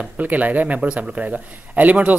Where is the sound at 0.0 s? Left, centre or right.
Right.